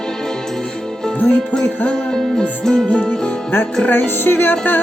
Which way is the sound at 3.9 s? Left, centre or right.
Left.